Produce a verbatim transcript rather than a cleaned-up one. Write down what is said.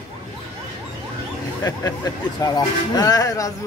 হ্যাঁ, রাজু।